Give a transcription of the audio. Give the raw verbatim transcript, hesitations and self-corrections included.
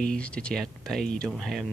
That you have to pay. You don't have.